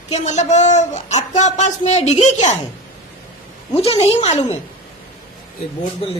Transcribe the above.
कि मतलब आपका पास में डिग्री क्या है, मुझे नहीं मालूम है। ये बोर्ड पर।